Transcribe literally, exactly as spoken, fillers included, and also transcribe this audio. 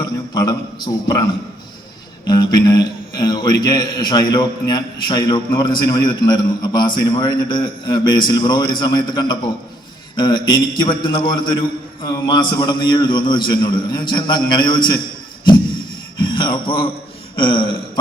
പറഞ്ഞു, പടം സൂപ്പറാണ്. ഏഹ് പിന്നെ ഏഹ് ഒരിക്കൽ ഷൈലോക്ക്, ഞാൻ ഷൈലോക്ക് എന്ന് പറഞ്ഞ സിനിമ ചെയ്തിട്ടുണ്ടായിരുന്നു. അപ്പോൾ ആ സിനിമ കഴിഞ്ഞിട്ട് ഏഹ് ബേസിൽ ബ്രോ ഒരു സമയത്ത് കണ്ടപ്പോൾ എനിക്ക് പറ്റുന്ന പോലത്തെ ഒരു ഏഹ് മാസ് പടം നീ എഴുതുമെന്ന് ചോദിച്ചു എന്നോട്. ഞാൻ ചോദിച്ചാൽ, എന്താ അങ്ങനെ ചോദിച്ചേ? അപ്പോൾ.